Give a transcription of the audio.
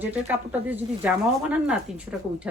জর্জেটের কাপড়টা দিয়ে যদি জামাও বানান না, 300 টাকা উঠা।